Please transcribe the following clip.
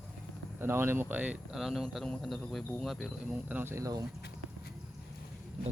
Tanaw nimo kay tanaw nimo talong, mga kanor, way bunga, pero imong tanaw sa ilawom.